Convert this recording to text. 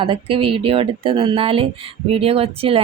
അതൊക്കെ വീഡിയോ എടുത്ത് നിന്നാൽ വീഡിയോ കുറച്ച്.